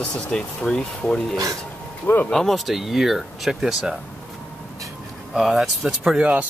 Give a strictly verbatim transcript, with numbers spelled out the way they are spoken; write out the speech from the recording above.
This is day three forty-eight. A little bit. Almost a year. Check this out. Uh, that's, that's pretty awesome.